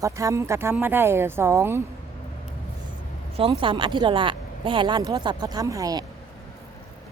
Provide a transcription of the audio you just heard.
ก็ทำมาได้2-3 อาทิตย์แล้วละไปให้ร้านโทรศัพท์เขาทำให้